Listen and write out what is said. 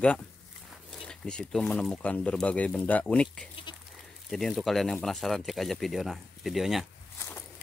Di situ menemukan berbagai benda unik. Jadi untuk kalian yang penasaran, cek aja videonya.